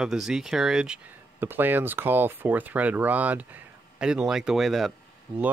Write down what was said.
Of the Z carriage, the plans call for threaded rod. I didn't like the way that looked.